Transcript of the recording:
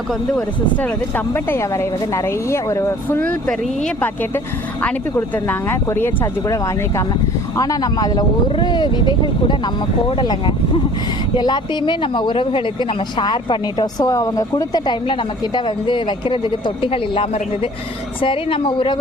வந்து ஒரு சிஸ்டர் வந்து தம்பட்டை அவரை வந்து நிறைய ஒரு ஃபுல் பெரிய பாக்கெட்டு அனுப்பி கொடுத்துருந்தாங்க, கொரியர் சார்ஜ் கூட வாங்கிக்காம. ஆனால் நம்ம அதில் ஒரு விதைகள் கூட நம்ம போடலைங்க. எல்லாத்தையுமே நம்ம உறவுகளுக்கு நம்ம ஷேர் பண்ணிட்டோம். ஸோ அவங்க கொடுத்த டைமில் நம்மக்கிட்ட வந்து வைக்கிறதுக்கு தொட்டிகள் இல்லாமல் இருந்தது. சரி, நம்ம உறவு.